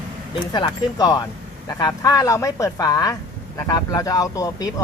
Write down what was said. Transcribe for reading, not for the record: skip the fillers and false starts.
ดึงสลักขึ้นก่อนนะครับ ถ้าเราไม่เปิดฝานะครับ เราจะเอาตัวปี๊บ